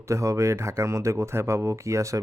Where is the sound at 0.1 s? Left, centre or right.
Right.